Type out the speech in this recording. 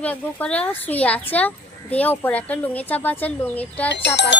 বেগু করে শুয়ে আছে, দিয়ে ওপরে একটা লুঙ্গি চাপা আছে, লুঙ্গিটা চাপা।